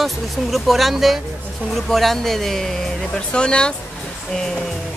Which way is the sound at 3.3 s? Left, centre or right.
Centre.